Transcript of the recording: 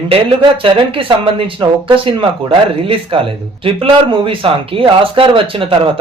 2 ఏళ్లుగా చరణ్ కి సంబంధించిన ఒక్క సినిమా కూడా రిలీజ్ కాలేదు. RRR movie song కి ఆస్కార్ వచ్చిన తర్వాత.